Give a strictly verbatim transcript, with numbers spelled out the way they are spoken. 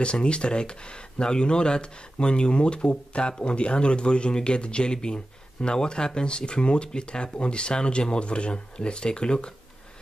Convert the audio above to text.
There's an Easter egg. Now you know that when you multiple tap on the Android version, you get the Jelly Bean. Now what happens if you multiple tap on the CyanogenMod version? Let's take a look.